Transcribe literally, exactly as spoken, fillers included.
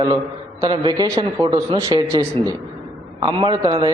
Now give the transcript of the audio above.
తన vacation ఫొటోస్ను share చేసింది. అమ్మడు తనదైన.